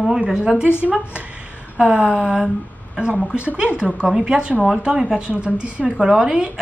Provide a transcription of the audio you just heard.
Mi piace tantissimo. Insomma, questo qui è il trucco, mi piace molto, mi piacciono tantissimi colori.